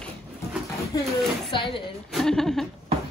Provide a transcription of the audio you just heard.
I'm really excited.